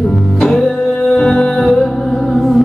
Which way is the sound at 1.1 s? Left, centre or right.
Centre.